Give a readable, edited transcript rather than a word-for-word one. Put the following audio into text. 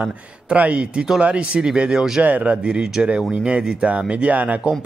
Tra i titolari si rivede Oger a dirigere un'inedita mediana con